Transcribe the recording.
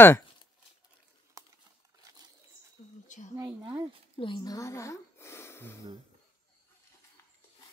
No hay nada. No hay nada. No.